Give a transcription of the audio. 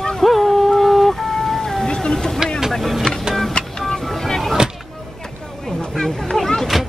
Woo! I'm just going to put my handbag in this one.